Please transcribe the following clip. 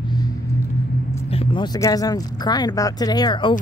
Most of the guys I'm crying about today are over.